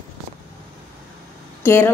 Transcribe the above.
Kerala.